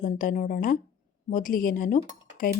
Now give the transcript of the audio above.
ಅಂತ ನೋಡೋಣ. ಮೊದಲಿಗೆ ನಾನು ಕೈ.